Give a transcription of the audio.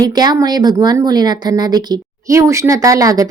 आणि त्यामुळे भगवान भोलेनाथांना देखील ही उष्णता लागत.